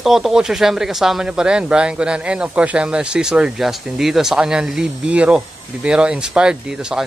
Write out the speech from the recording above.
Toto Coach, syempre kasama niyo pa rin, Brian Cunan, and of course, syempre si Sir Justin dito sa kanyang Libero inspired dito sa kanyang.